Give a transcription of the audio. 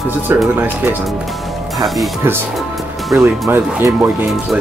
Because it's a really nice case. I'm happy because really my Game Boy games